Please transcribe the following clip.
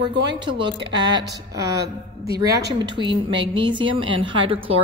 We're going to look at the reaction between magnesium and hydrochloric.